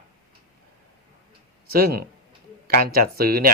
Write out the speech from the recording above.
ซึ่ง การจัดซื้อเนี่ย